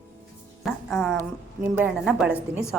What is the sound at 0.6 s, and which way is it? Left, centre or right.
Speech, centre.